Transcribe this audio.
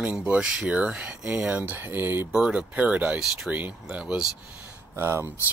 Burning bush here and a bird of paradise tree that was